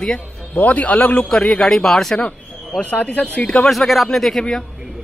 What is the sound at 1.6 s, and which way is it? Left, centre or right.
Speech, centre.